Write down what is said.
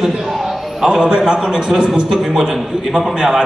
આવો અભય ઠાકોરનું એક સરસ પુસ્તક વિમોચન થયું, એમાં પણ મેં આ વાત.